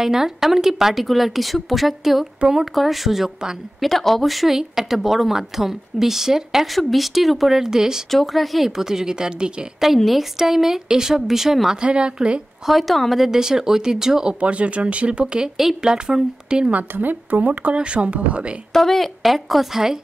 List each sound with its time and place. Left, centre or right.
0.0 s a woman's voice: centre
3.9 s a woman's voice: centre
8.1 s a woman's voice: centre
8.6 s a woman's voice: centre
10.0 s a woman's voice: centre
11.8 s a woman's voice: right
12.6 s a woman's voice: centre
13.2 s a woman's voice: centre
14.4 s a woman's voice: right
16.9 s speech: right
17.7 s speech: right
18.7 s a woman's voice: centre